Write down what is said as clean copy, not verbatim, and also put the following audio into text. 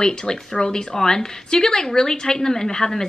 Wait to like throw these on. So you could like really tighten them and have them as